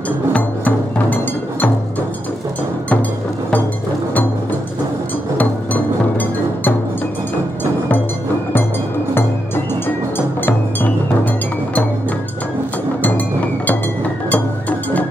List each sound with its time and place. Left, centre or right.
0.3 s music: left
5.4 s music: left
10.1 s music: left
13.7 s music: left